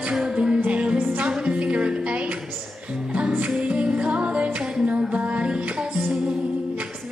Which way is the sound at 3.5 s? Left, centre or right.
Right.